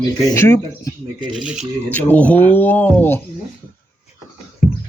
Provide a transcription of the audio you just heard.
ไม่เคยเห็น ชึบ ไม่เคยเห็นสักที เห็นแต่ โอ้โห